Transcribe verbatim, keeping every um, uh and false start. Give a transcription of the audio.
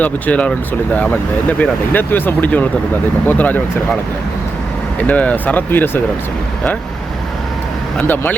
பாதுகாப்பு செயலாளர்னு சொல்லி இந்த அவன் என்ன பேர், அந்த இனத்துவேசம் பிடிச்சவன் ஒருத்தன் இருந்தான் தெரியுமா, கோத்தராஜபக்சர் காலத்தில், என்ன சரத் வீரசேகரன் சொல்லி. ஆ? அந்த மலை.